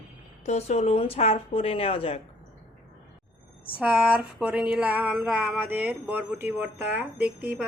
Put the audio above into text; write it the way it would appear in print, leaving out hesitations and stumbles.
তো চলুন সার্ভ করে নেওয়া যাক। সার্ভ করে নিলাম আমরা আমাদের বরবটি ভর্তা। দেখতেই।